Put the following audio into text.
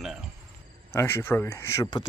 Now, I actually probably should have put